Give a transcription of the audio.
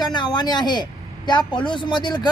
नावाने आहे. त्या पलूसमधील गट.